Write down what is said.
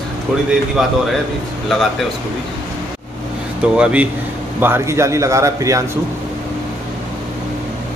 थोड़ी देर की बात और है, अभी लगाते हैं उसको भी। तो अभी बाहर की जाली लगा रहा है प्रियांशु।